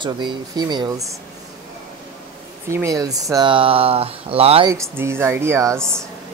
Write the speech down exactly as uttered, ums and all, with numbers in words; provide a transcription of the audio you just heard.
To the females. Females uh, likes these ideas.